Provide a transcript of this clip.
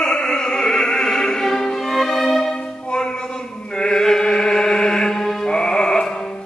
Alla donnetta.